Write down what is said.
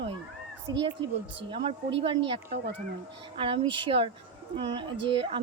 নয়, সিরিয়াসলি বলছি, আমার পরিবার নিয়ে একটাও কথা নয়। আর আমি শিওর যে।